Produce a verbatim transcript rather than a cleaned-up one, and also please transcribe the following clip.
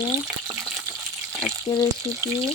আজকের রেসিপি।